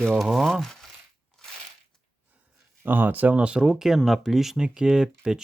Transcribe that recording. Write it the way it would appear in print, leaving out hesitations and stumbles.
Цього. Ага, це у нас руки, наплічники.